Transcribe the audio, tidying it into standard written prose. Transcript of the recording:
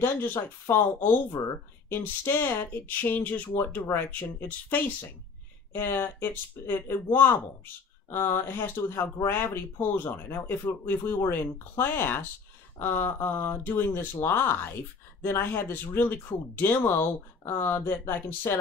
Doesn't just like fall over. Instead, it changes what direction it's facing. It wobbles. It has to do with how gravity pulls on it. Now, if we were in class doing this live, then I have this really cool demo that I can set